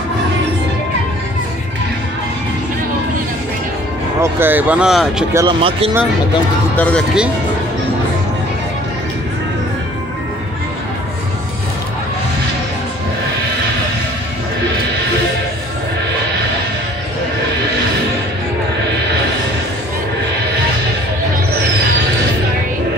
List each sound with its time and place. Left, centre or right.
4.2 s speech: centre
5.4 s speech: right
6.8 s speech: centre